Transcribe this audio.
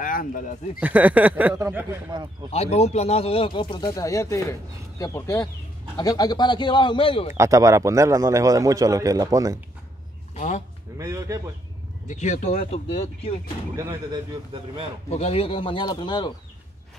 Ándale, así. Esta otra un poquito más. Ay, va un planazo de esos que vos preguntaste ayer, tigre. ¿Qué por qué? Hay que parar aquí debajo en medio, ve. Hasta para ponerla no le jode mucho a los que la ponen. Ajá. ¿En medio de qué, pues? De aquí de todo esto, de aquí, ve. ¿Por qué no hiciste de primero? Porque le dije que es mañana primero.